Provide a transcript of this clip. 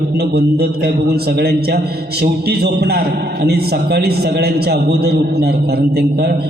उठणं बंदच काय बघून सगळ्यांच्या शेवटी झोपणार आणि सकाळी सगळ्यांच्या अगोदर उठणार, कारण त्यांका.